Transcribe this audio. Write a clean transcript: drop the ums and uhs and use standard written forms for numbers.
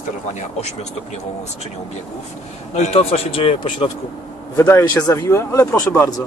Sterowania 8-stopniową skrzynią biegów. No i to, co się dzieje po środku. Wydaje się zawiłe, ale proszę bardzo.